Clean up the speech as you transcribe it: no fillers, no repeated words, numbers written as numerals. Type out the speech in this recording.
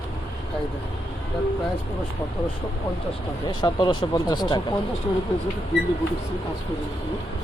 এই দেখেন, এটার প্রাইস পড়বে 1750 টাকা। 1750 টাকা। 1750 টাকা পেয়েছে দিল্লি বুটিক্সের কাজ করে।